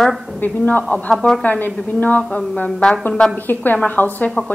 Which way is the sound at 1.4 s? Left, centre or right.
Left.